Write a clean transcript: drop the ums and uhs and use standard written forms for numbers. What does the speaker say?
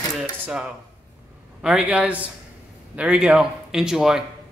to this. So, all right, guys, there you go. Enjoy.